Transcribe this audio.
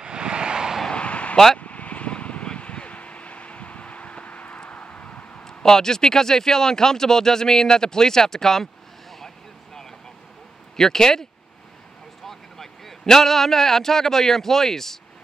What? Well, just because they feel uncomfortable doesn't mean that the police have to come. No, my kid's not uncomfortable. Your kid? I was talking to my kid. No, I'm not, I'm talking about your employees.